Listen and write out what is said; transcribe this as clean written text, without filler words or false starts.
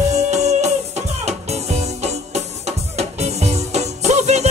Sophie.